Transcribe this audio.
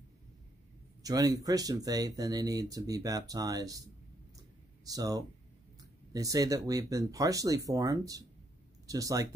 joining the Christian faith, then they need to be baptized. So they say that we've been partially formed, just like